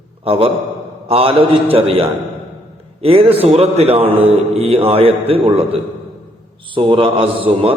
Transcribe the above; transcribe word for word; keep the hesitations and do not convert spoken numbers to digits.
അവർ ആലോചിച്ചറിയാൻ. ഏത് സൂറത്തിലാണ് ഈ ആയത്ത് ഉള്ളത്? സൂറ അസ്സുമർ.